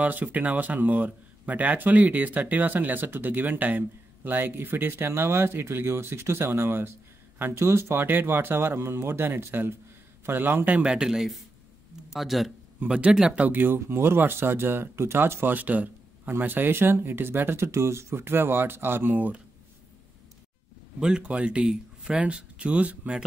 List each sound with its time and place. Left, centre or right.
0.0 s speech: right
8.0 s speech: right
10.9 s speech: centre
12.8 s speech: right
13.5 s speech: right
13.7 s speech: right
21.0 s speech: centre